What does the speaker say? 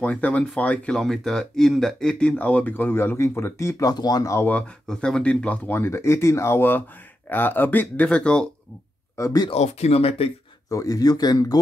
0.75 kilometer in the 18th hour, because we are looking for the T plus 1 hour. So 17 plus 1 is the 18th hour. A bit difficult, a bit of kinematics. So if you can go